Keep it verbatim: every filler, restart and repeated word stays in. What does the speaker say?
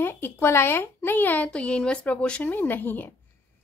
Equal आया है? नहीं आया, तो ये इन्वर्स प्रोपोर्शन में नहीं है।